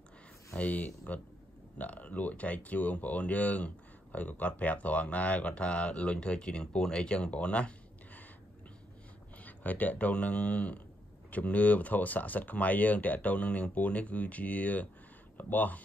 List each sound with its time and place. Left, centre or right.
0.6 s speech: left
9.4 s speech: left